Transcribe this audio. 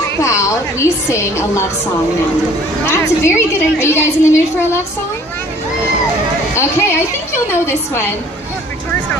About we sing a love song now? That's a very good idea. Are you guys in the mood for a love song? Okay, I think you'll know this one.